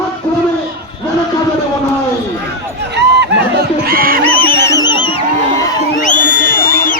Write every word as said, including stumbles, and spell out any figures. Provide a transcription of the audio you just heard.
మాత్రమే వెనకబడి ఉన్నాయి. మొదటి స్థానానికి.